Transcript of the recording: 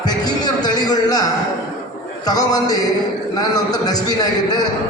Peculiar ತಳಿಗಳನ್ನ ತಗೊಂಬಂದು ನಾನು ಅಂತ ಡಸ್ಟ್ಬಿನ್ ಆಗಿದ್ದೆ.